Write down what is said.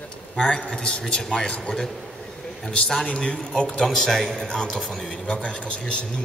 Maar het is Richard Meier geworden. En we staan hier nu ook dankzij een aantal van u. Die wil ik eigenlijk als eerste noemen.